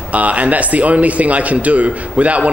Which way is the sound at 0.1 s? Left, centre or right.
Right.